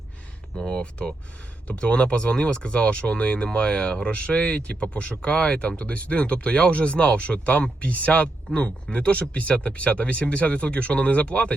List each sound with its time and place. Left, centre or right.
0.5 s speech: centre